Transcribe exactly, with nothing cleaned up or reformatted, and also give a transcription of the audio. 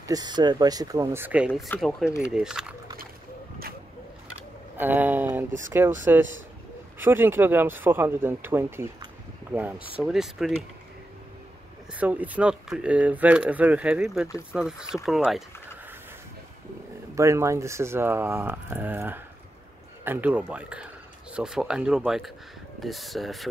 This uh, bicycle on the scale. Let's see how heavy it is. And the scale says thirteen kilograms, four hundred and twenty grams. So it is pretty. So it's not uh, very, very heavy, but it's not super light. Bear in mind this is a, a enduro bike. So for enduro bike, this uh,